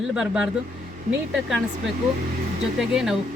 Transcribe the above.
ಬರಬಾರ್ದು, ನೀಟಾಗಿ ಕಾಣಿಸ್ಬೇಕು. ಜೊತೆಗೆ ನಾವು.